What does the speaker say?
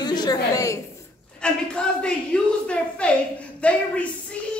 Use your faith. And because they used their faith, they received.